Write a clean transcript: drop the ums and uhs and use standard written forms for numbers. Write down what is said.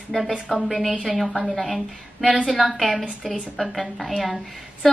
The best combination yung kanila and meron silang chemistry sa pagkanta. Ayan. So,